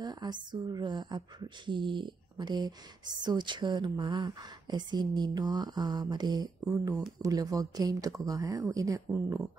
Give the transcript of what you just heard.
Asura aphi made socha nama esi nino made uno ulevo game to ko ha u ine uno.